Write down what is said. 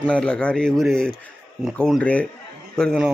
நகரில் காரி இவர் கவுண்டரு. பெருந்தனம்.